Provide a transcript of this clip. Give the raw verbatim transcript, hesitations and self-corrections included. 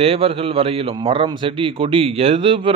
தேவர்கள் வரையிலும் மரம் செடி கொடி எது.